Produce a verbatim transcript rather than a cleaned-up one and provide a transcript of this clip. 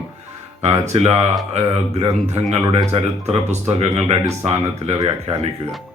ആ, ചില ആ, ഗ്രന്ഥങ്ങളുടെ, ചരിത്ര പുസ്തകങ്ങളുടെ അടിസ്ഥാനത്തിൽ വ്യാഖ്യാനിക്കുക.